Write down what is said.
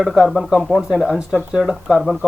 Carbon compounds and unstructured carbon.